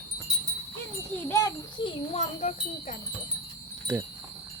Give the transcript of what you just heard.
กินขี้แบ้กับขี้งัวมันก็คือกัน เด้อ.